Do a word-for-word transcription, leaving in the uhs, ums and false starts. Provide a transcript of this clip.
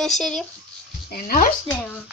En serio? No sé.